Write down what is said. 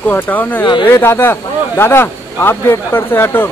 को हटाओ ना यार। ए दादा, दादा आप गेट पर से हटो।